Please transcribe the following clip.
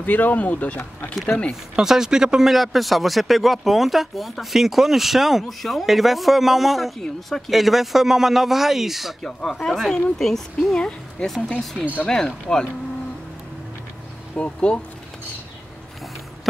Virou muda já. Aqui também. Então só explica para o melhor pessoal. Você pegou a ponta, fincou no chão, ele vai formar uma, no saquinho. Ele vai formar uma nova raiz. Isso aqui, ó. Ó, tá vendo? Essa aí não tem espinha? Esse não tem espinha, tá vendo? Olha. Colocou.